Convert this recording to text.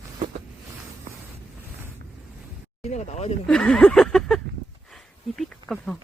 얘네가 나와야 되는 거야? 이 B급 감성.